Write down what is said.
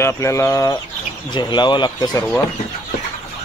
आपल्याला झेलावं लागतं सर्व.